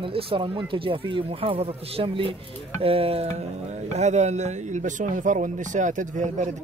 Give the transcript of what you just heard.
الإسرة المنتجة في محافظة الشملي. هذا يلبسونه الفرو والنساء تدفئ البرد.